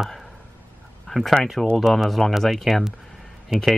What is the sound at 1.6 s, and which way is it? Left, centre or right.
Speech, centre.